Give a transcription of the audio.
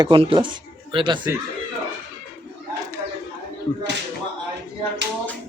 কোন class? Class 6।